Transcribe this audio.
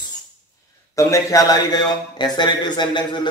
તમને ખ્યાલ આવી ગયો એસર્ટિવ સેન્ટેન્સ એટલે?